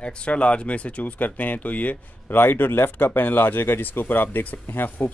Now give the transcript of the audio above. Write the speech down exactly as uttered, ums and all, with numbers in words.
Extra large में इसे choose करते हैं तो ये राइट और लेफ़्ट का पैनल आ जाएगा, जिसके ऊपर आप देख सकते हैं खूब।